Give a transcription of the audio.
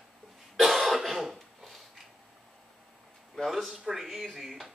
Now this is pretty easy.